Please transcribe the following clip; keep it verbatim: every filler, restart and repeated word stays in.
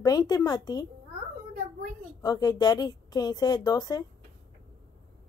Veinte, Mati. No, the Okay, Daddy, can you say doce?